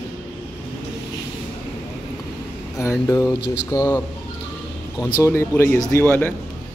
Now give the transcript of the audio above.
And जो इसका console है पूरा ESD वाला है।